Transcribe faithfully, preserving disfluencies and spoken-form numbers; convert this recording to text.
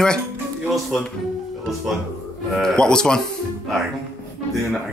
Anyway, It was fun. It was fun. Uh, what was fun? Like doing that.